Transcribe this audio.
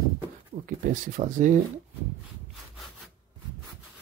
O que pensa em fazer.